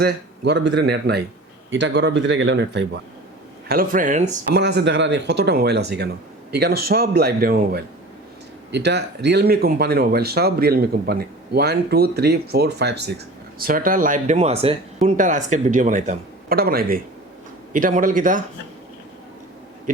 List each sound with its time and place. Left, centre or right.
0.0 s speech: right
4.6 s a man's voice: right